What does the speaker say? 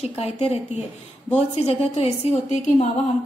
शिकायतें रहती है। बहुत सी जगह तो ऐसी होती है कि मावा हमको।